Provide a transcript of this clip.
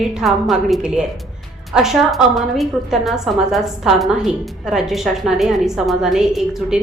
ठाम मागणी केली आहे. अशा अमानवी कृत्यांना समाजात स्थान नाही. राज्य शासनाने आणि समाजाने एकजुटीने.